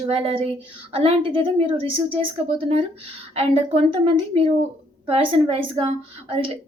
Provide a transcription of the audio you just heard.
Jewellery అలాంటిదేదో మీరు receive చేసుకోబోతున్నారు. And కొంతమంది మీరు పర్సన్ వైజ్గా.